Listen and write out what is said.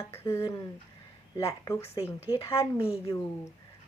ขึ้น และทุกสิ่งที่ท่านมีอยู่